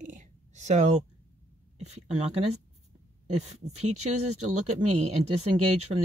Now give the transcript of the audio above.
So if I'm not going to, if he chooses to look at me and disengage from